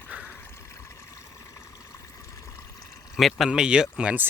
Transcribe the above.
เม็ดมันไม่เยอะเหมือน